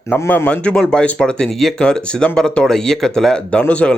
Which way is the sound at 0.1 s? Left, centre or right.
Left.